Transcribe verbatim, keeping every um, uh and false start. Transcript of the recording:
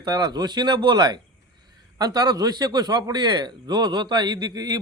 તારા જોશીને બોલાય અને તારા જોશીએ કોઈ સોપડીએ જો જોતા એ દીકરી.